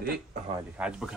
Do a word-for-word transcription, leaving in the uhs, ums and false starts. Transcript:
هالي عجبك.